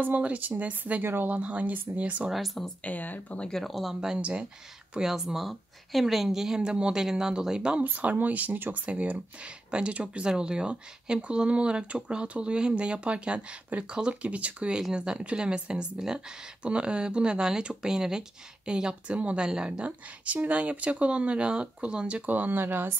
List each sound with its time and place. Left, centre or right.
0.2 s speech: right
1.0 s speech: right
1.3 s speech: right
2.3 s speech: centre
2.8 s speech: left
3.3 s speech: centre
3.7 s speech: centre
4.2 s speech: right
4.9 s speech: centre
7.8 s speech: right
14.8 s speech: centre
16.6 s speech: right
20.4 s speech: right
22.3 s speech: right